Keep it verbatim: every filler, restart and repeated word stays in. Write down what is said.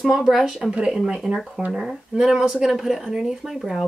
Small brush and put it in my inner corner. And then I'm also going to put it underneath my brow.